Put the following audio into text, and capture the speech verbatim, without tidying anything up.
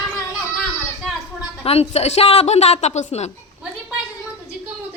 कामाला लाव, कामाला शाळा सोड आता. आणि शाळा बंद आतापासून. म्हणजे पाहिजेच म्हणतो, जी कमवतो.